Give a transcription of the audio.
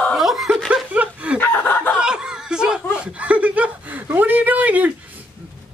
No. What are you doing? You're...